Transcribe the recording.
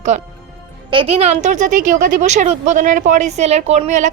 এদিন আন্তর্জাতিক যোগা দিবসের উদ্বোধনের পর ইসিএলের কর্মী।